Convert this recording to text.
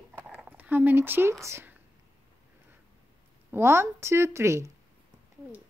How many cheeks? 1, 2, 3. 3.